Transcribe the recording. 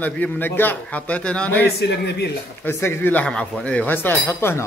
بيه منقع، حطيته هنا. ما يسلقنا بيه اللحم. سلقت بيه اللحم عفوا. اي وهسه تحطه هنا.